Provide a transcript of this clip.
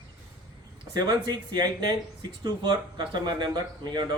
7689624 customer number. మీకు.